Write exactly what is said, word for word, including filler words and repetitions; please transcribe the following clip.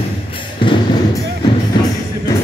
Participant.